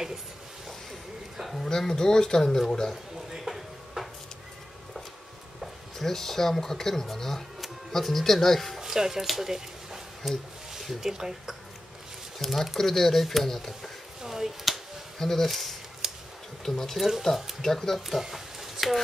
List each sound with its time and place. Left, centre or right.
1.7 s speech: centre
3.3 s music: centre
5.9 s speech: centre
8.7 s speech: centre
9.2 s speech: centre
12.4 s speech: centre
14.2 s a sound: centre
15.1 s speech: centre
16.0 s a sound: centre
16.6 s speech: centre
16.9 s speech: centre
17.6 s speech: centre
18.3 s a sound: centre